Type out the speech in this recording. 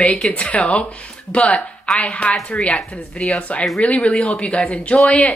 May can tell, but I had to react to this video, so I really, really hope you guys enjoy it.